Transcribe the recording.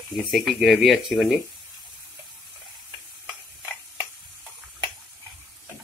जिससे कि ग्रेवी अच्छी बने।